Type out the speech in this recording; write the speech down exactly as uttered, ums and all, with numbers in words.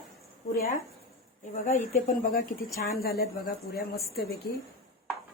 पुऱ्या. हे बघा, इथे पण बघा किती छान झाल्यात बघा पुऱ्या मस्तपैकी.